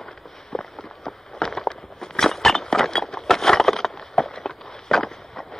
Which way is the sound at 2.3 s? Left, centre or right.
Centre.